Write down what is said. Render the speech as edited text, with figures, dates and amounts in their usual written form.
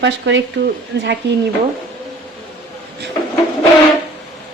পাশ করে একটু ঝাঁকিয়ে নিব।